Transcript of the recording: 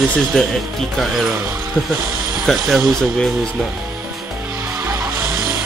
This is the Etika era. You can't tell who's a whale, who's not.